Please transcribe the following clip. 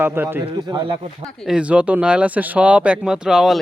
এই যত নাইল আছে সব একমাত্র আওয়াল।